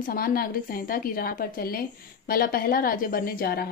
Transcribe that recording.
समान नागरिक संहिता की राह पर चलने वाला पहला राज्य बनने जा रहा।